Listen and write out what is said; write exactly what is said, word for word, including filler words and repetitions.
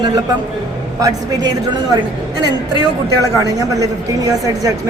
ഉള്ളപ്പം പാർട്ടിസിപ്പേറ്റ് ചെയ്തിട്ടുണ്ടെന്ന് പറയുന്നത്. ഞാൻ എത്രയോ കുട്ടികളെ കാണും. ഞാൻ പറഞ്ഞില്ലേ, ഫിഫ്റ്റീൻ ഇയേഴ്സ് ആയിട്ട്.